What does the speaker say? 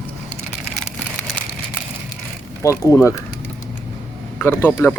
Пакунок. Картопля.